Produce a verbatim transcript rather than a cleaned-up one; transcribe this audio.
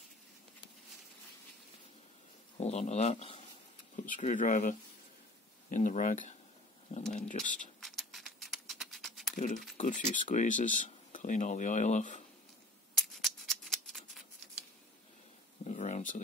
Hold on to that, put the screwdriver in the rag, and then just give it a good few squeezes, clean all the oil off. Move around to